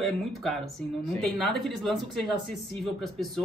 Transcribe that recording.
É muito caro, assim, não tem nada que eles lançam que seja acessível para as pessoas.